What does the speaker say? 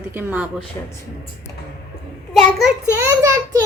এদিকে মা বসে আছে। দেখো, চেঞ্জ।